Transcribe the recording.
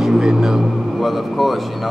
You hitting up? Well, of course, you know.